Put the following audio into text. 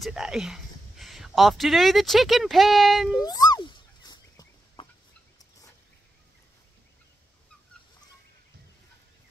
Today. Off to do the chicken pens.